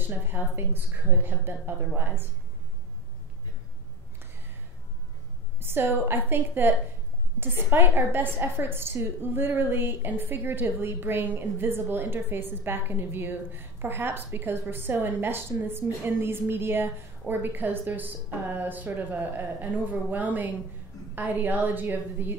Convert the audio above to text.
Of how things could have been otherwise. So I think that despite our best efforts to literally and figuratively bring invisible interfaces back into view, perhaps because we're so enmeshed in these media, or because there's sort of an overwhelming ideology of